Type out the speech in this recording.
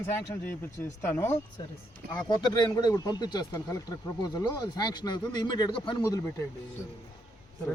Sanction చేయించి ఇస్తాను. సరే. ఆ కొత్త ట్రైన్ కూడా ఇప్పుడు పంపించేస్తాను కలెక్టర్ ప్రపోజల్. అది శాంక్షన్ అవుతుంది. ఇమీడియట్గా పని మొదలు పెట్టేయండి.